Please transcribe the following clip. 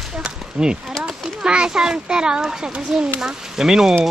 Nii. Ma ei saanud teraoksaga silma. Ja minu.